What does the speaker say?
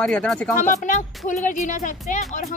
हमारी हतना सिखाऊं? हम अपना खुलकर जीना सकते हैं और हम।